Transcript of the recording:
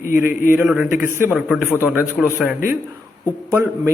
ఈ ఏరియాలో రెంట్కి ఇస్తే మనకు 24,000 రెంట్స్ కూడా వస్తాయండి. ఉప్పల్.